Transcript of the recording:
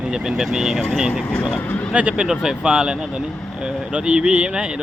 นี่จะเป็นแบบนี้ครับนี่แท็กซี่โบราณน่าจะเป็นรถไฟฟ้าแล้วนะตัวนี้เออรถ EV นะ